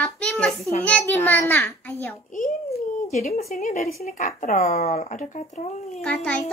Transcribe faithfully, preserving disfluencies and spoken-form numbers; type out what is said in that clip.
Tapi mesinnya di mana? Ayo. Ini, jadi mesinnya dari sini katrol. Ada katrolnya. Katrol itu.